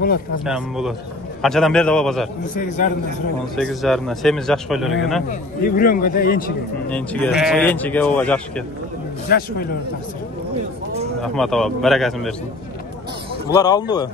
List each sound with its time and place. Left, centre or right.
0.5 s a man's voice: centre
2.5 s speech: left
3.5 s a man's voice: centre
5.3 s speech: left
6.9 s a man's voice: centre
9.3 s speech: left
11.2 s a man's voice: centre
13.5 s speech: centre